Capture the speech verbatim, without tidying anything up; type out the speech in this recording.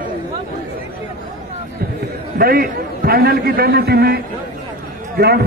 भाई फाइनल की दोनों टीमें ग्राउंड।